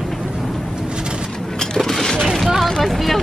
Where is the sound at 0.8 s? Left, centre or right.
Right.